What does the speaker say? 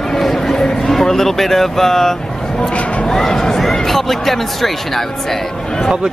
For a little bit of public demonstration, I would say. Public.